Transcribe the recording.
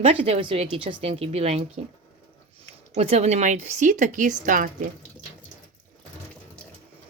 Бачите, ось які частинки біленькі. Оце вони мають всі такі стати.